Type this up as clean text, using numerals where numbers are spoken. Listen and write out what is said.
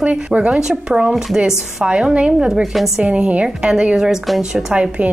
We're going to prompt this file name that we can see in here, and the user is going to type in